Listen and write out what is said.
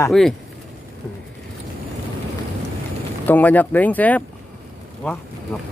Wih. Tong banyak deing, Sep. Wah.